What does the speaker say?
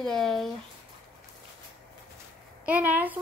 Today. And as